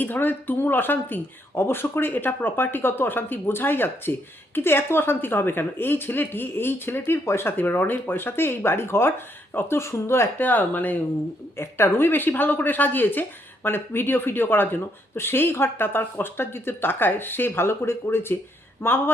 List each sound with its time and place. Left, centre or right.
0.0 s speech: left
11.5 s speech: left